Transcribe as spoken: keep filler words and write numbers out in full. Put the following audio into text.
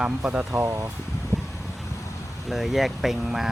ปั๊มปตท เลยแยกเปงมา